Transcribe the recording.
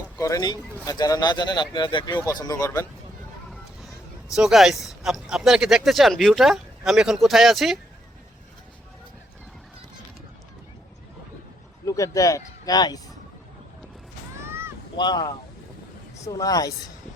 করেনি, আর যারা না জানেন আপনারা দেখলেও পছন্দ করবেন। সো গাইস, আপনারা কি দেখতে চান ভিউটা? আমি এখন কোথায় আছি? Look at that, guys. Wow, so nice.